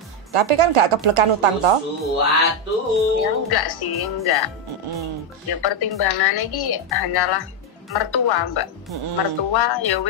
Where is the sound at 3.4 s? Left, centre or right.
Left.